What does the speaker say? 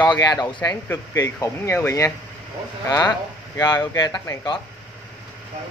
Cho ra độ sáng cực kỳ khủng nha quý vị nha. Đó. Rồi ok, tắt đèn code.